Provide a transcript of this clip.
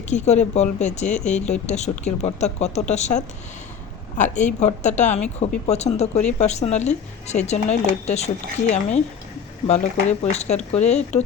কি করে বলবে যে এই লইট্টা শুটকির ভর্তা কতটা স্বাদ। আর এই ভর্তাটা আমি খুবই পছন্দ করি পার্সোনালি, সেই জন্যই লইট্টা শুটকি আমি ভালো করে পরিষ্কার করে একটু।